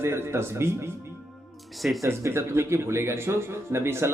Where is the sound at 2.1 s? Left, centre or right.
Right.